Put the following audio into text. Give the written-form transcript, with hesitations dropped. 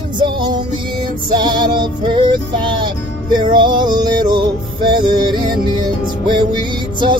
On the inside of her thigh, there are little feathered Indians where we tussle.